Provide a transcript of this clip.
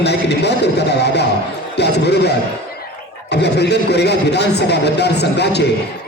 नाईक निंबाळकर तथा दादा, त्याचबरोबर आपल्या फलटण कोरेगाव विधानसभा मतदारसंघाचे.